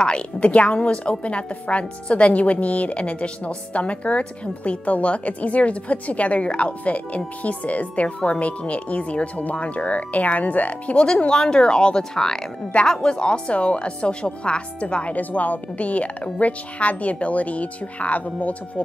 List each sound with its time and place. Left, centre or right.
0.0 s a woman's voice: left
11.2 s a woman's voice: centre
15.1 s a woman's voice: left